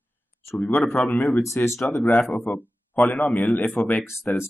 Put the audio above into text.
So we've got a problem here which says draw the graph of a polynomial f of x that is